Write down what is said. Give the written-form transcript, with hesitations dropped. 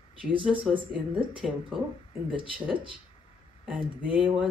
Jesus was in the temple, in the church, and there was